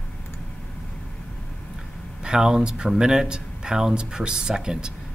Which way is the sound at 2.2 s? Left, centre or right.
Centre.